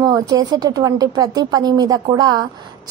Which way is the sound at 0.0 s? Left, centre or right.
Centre.